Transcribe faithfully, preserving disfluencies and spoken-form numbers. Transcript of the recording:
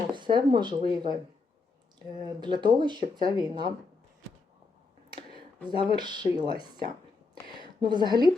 Все можливе е, для того, щоб ця війна завершилася. Ну, взагалі,